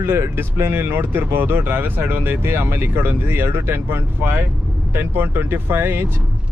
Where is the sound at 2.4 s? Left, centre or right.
Right.